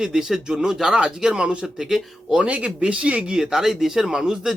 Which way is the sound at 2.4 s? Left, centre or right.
Right.